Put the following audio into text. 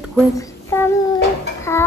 With.